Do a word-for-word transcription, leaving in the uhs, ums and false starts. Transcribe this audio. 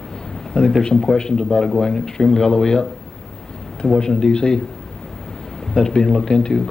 I think there's some questions about it going extremely all the way up to Washington D C. That's being looked into.